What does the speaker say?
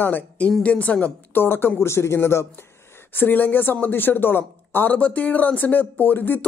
Indian സംഘം തുടക്കം കുറിച്ചിരിക്കുന്നത്. ശ്രീലങ്കയെ സംബന്ധിച്ചിടത്തോളം 67 റൺസിന്റെ പൊരുതി.